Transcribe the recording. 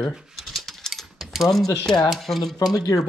From the shaft, from the gearbox.